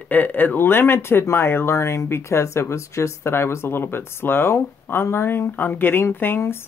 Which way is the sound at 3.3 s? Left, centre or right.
Left.